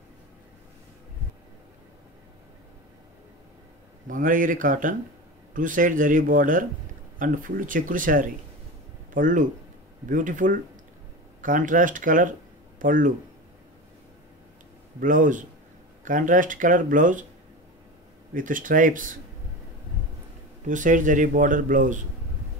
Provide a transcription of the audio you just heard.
Mangalagiri cotton, two side zari border and full checked sari. Pallu beautiful contrast colour pallu. Blouse contrast colour blouse with stripes, two side zari border blouse.